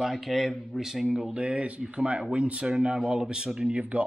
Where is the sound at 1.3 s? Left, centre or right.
Right.